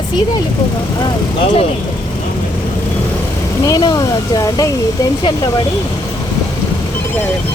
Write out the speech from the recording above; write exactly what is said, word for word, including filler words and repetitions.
సీదా వెళ్ళిపోదాం. ఆ, ఇట్లనే. నేను జ- అంటే ఈ టెన్షన్లో పడి.